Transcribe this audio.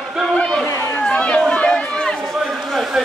De Woeper.